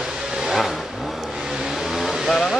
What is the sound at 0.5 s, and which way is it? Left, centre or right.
Vehicle, centre.